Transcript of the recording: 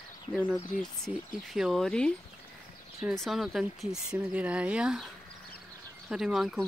Devono aprirsi i fiori, ce ne sono tantissime direi. Faremo anche un